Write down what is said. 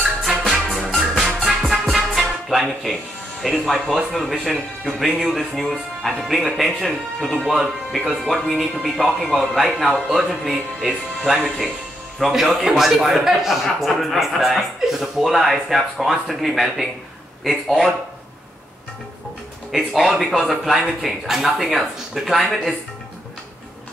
Climate change. It is my personal mission to bring you this news and to bring attention to the world, because what we need to be talking about right now urgently is climate change. From Turkey wildfires to the coral reefs dying to the polar ice caps constantly melting, it's all because of climate change and nothing else. The climate is...